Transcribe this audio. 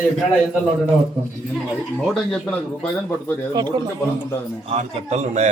చెప్పినాడు, 500 నోటు పట్టుకోండి. నోట్ అని చెప్పి నాకు రూపాయి కానీ పట్టుకోరు, ఏదో నోటు ఉంటే బలం ఉంటుంది. 6 కట్టలు ఉన్నాయి.